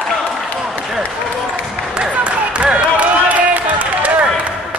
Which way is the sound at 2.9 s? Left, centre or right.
Right.